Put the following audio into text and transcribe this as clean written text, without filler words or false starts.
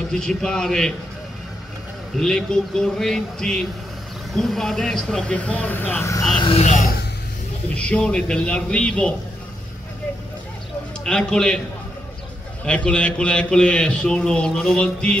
Anticipare le concorrenti, curva a destra che porta allo striscione dell'arrivo. Eccole, eccole, eccole, eccole, sono una novantina.